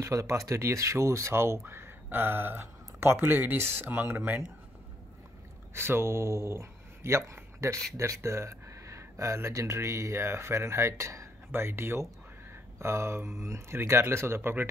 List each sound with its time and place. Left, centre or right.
0.0 s speech: right
5.8 s speech: right